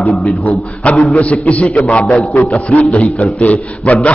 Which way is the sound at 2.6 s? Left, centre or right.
Left.